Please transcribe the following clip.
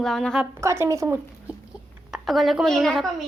เรานะครับ ก็จะมีสมุด อะไรก็ไม่รู้นะครับ ก็มี